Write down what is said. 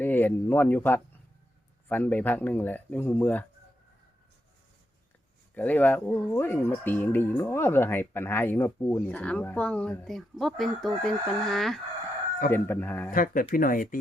เลยนอนอยู่พัก ฝันไปพักหนึ่งแหละ ในหูเมือ ก็เลยว่า โอ้ย มาตีหยังดีเนาะ ก็ให้ปัญหาอีกเนาะปู่นี่ สามป่อง ว่าติ บ่เป็นตัวเป็นปัญหา เป็นปัญหา ถ้าเกิดพี่หน่อยตี